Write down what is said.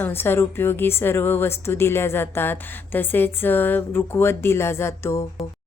संसार उपयोगी सर्व वस्तू दिल्या जातात, तसेच रुखवत दिला जातो.